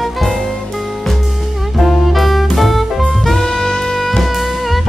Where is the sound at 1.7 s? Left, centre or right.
Centre.